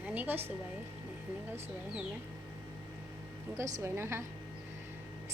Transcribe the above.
อันนี้ก็สวยอันนี้ก็สวยเห็นไหม มันก็สวยนะคะ